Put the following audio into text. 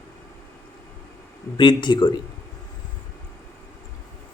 বৃদ্ধি করি।